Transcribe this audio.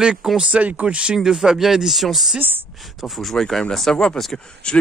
Les conseils coaching de Fabien, édition 6. Attends, faut que je voie quand même la Savoie parce que je l'ai